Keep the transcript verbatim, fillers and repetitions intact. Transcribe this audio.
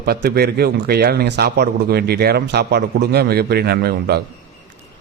பத்து பேருக்கு உங்கள் கையால் நீங்கள் சாப்பாடு கொடுக்க வேண்டிய நேரம், சாப்பாடு கொடுங்க, மிகப்பெரிய நன்மை உண்டாகும்.